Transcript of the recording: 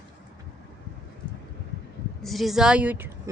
Зрізають.